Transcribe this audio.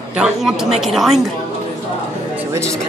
Don't want to make it angry. So we're just gonna.